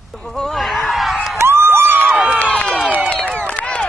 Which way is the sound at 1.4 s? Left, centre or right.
Right.